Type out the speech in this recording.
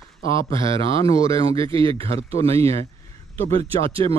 आप हैरान हो रहे होंगे कि ये घर तो नहीं है, तो फिर चाचे।